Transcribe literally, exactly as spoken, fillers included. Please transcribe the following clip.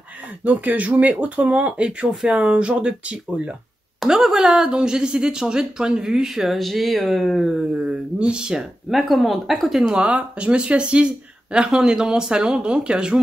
Donc je vous mets autrement et puis on fait un genre de petit haul. Me revoilà, donc j'ai décidé de changer de point de vue. J'ai euh, mis ma commande à côté de moi. Je me suis assise, là on est dans mon salon, donc je vous